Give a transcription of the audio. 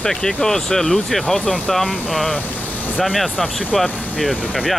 Takiego, że ludzie chodzą tam zamiast na przykład, nie wiem, do kawiarni.